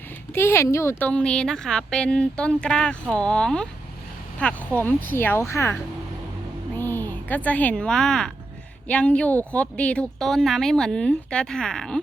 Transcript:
ที่เห็นอยู่ตรงนี้นะคะ เป็นต้นกล้าของ ผักขมเขียวค่ะ นี่ก็จะเห็นว่า ยังอยู่ครบดีทุกต้นนะไม่เหมือนกระถาง